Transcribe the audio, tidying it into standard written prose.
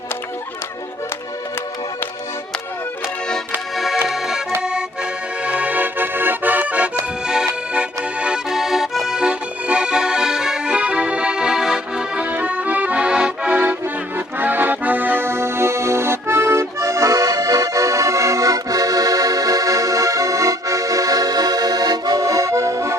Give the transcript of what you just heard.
(no speech)